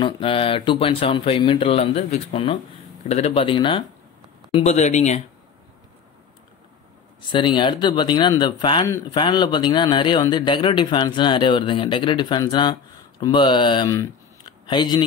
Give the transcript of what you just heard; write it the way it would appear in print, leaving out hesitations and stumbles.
2.75 மீட்டரில் வந்து ஃபிக்ஸ் பண்ணணும். கிட்டத்தட்ட பார்த்தீங்கன்னா 9 அடிங்க. சரிங்க. அடுத்து பார்த்தீங்கன்னா இந்த ஃபேனில் பார்த்தீங்கன்னா நிறைய வந்து டெக்கரேட்டிவ் ஃபேன்ஸ்லாம் நிறைய வருதுங்க. டெக்கரேட்டிவ் ஃபேன்ஸ்லாம் ரொம்ப ஹைஜீனிக்.